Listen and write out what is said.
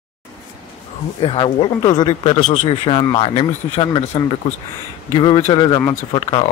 Hi, welcome to Exotic Pet Association. My name is Nishan Medicine because giveaway चले German shepherd का।